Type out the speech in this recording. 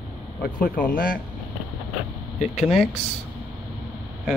I click on that, it connects.